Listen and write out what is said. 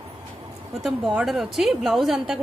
మొత్తం బార్డర్ వచ్చి బ్లౌజ్ అంతా.